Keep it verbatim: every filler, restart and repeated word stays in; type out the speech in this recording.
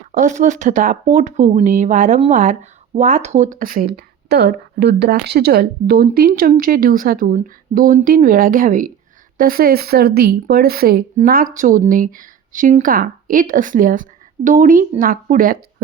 अस्वस्थता, पोट फुगणे, वारंवार वात होत असेल तर रुद्राक्ष जल दोन तीन चमचे दिवसातून दोन तीन वेळा घ्यावे. तसेच सर्दी, पडसे, नाक चोंदणे, शिंका येत असल्यास दोन्ही नाकपुड्यात.